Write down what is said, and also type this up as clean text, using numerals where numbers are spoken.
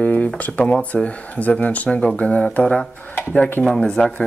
Przy pomocy zewnętrznego generatora, jaki mamy zakres.